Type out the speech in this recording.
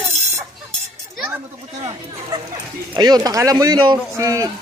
Ayun, takala mo yun oh. Si.